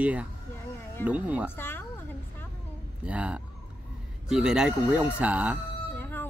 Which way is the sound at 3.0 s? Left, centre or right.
Centre.